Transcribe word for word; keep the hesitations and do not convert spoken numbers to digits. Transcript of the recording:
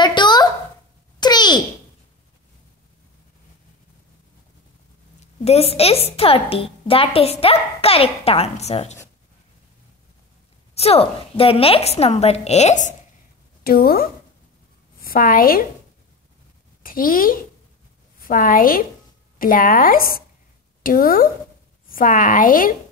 Two, three. This is thirty. That is the correct answer. So, the next number is two, five, three, five plus two, five.